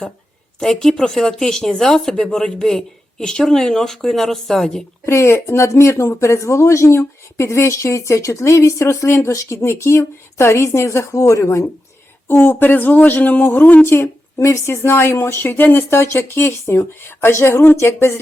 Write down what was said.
Та які профілактичні засоби боротьби із чорною ножкою на розсаді? При надмірному перезволоженню підвищується чутливість рослин до шкідників та різних захворювань. У перезволоженому ґрунті ми всі знаємо, що йде нестача кисню, адже ґрунт як без